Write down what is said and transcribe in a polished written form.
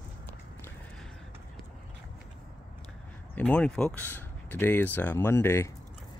Good morning, folks. Today is Monday.